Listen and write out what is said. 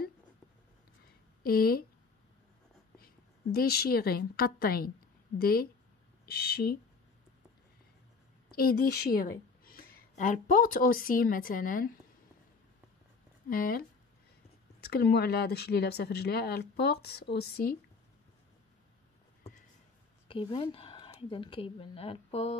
Et déchirées، مقطعين، et déchirées. Elle porte aussi مثلا، elle تكلموا على داكشي اللي لابسه في رجليها. Elle porte aussi، كيبان؟ إذا كيبان. Elle porte.